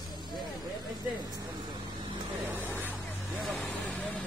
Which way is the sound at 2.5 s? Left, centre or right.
Right.